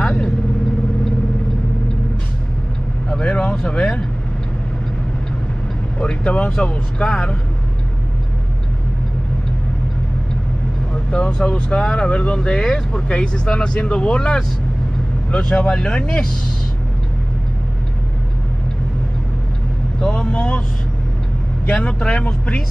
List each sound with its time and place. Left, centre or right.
0.0 s vehicle: centre
3.1 s vehicle: left
3.5 s speech: centre
5.9 s speech: left
10.9 s vehicle: centre
11.3 s speech: centre
15.4 s speech: centre
20.0 s speech: centre
21.6 s speech: centre